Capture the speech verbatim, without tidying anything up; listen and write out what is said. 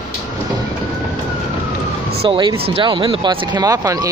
So ladies and gentlemen, the bus that came off on